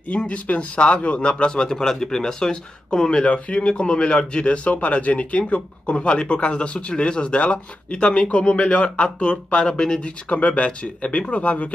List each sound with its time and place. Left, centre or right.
0.1 s speech: left